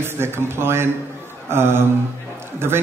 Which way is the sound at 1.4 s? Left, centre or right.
Right.